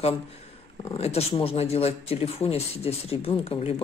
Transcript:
Это ж можно делать в телефоне, сидя с ребенком, либо.